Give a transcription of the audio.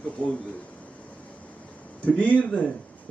போகுது. திடீர்னு.